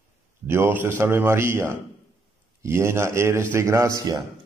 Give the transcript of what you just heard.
Dios te salve María, llena eres de gracia,